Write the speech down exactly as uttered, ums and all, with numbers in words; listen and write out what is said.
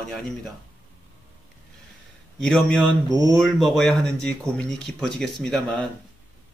아닙니다. 이러면 뭘 먹어야 하는지 고민이 깊어지겠습니다만.